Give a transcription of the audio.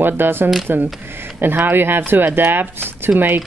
What doesn't, and how you have to adapt to make.